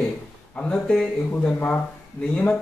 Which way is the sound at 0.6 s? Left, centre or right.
Centre.